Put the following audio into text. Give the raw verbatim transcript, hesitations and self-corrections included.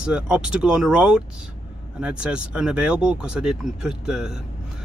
Uh, obstacle on the road, and it says unavailable because I didn't put the.